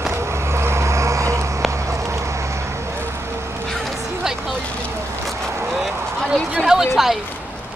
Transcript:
I see like hell your video. Really? On YouTube, You're hella tight.